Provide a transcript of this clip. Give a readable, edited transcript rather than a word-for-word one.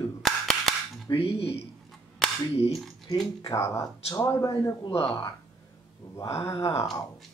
Big, big pink color toy binocular. Wow.